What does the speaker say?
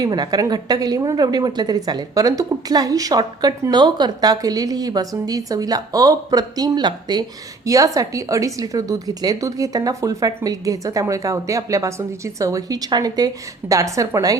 म्हणा, कारण घट्ट केली म्हणून रबडी म्हटलं तरी चालेल. परंतु कुठलाही शॉर्टकट न करता केलेली ही बासुंदी चवीला अप्रतिम लागते. यासाठी 2.5 लिटर दूध घेतले. दूध घेताना फुल फॅट मिल्क घ्यायचं, त्यामुळे काय होते, आपल्या बासुंदीची चवही छान येते, दाटसरपणाही.